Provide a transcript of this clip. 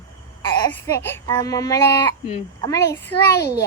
നമ്മളെ ഇസ്രായേലില്ലേ?